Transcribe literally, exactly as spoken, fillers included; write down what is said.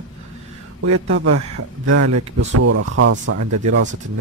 ويتضح ذلك بصورة خاصة عند دراسة.